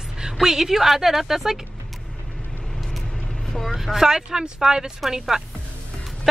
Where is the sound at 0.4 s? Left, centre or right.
Centre.